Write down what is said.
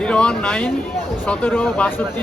019 17 62।